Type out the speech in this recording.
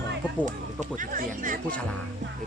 ผู้ป่วยหรือผู้ป่วยติดเตียงหรือผู้ชราหรือ